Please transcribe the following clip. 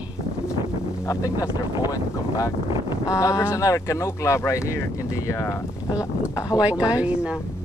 I think that's their point to come back. Now there's another canoe club right here in the Hawaii Kai. Marina.